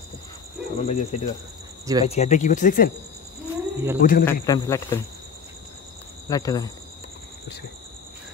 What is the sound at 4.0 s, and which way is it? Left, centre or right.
Speech, left.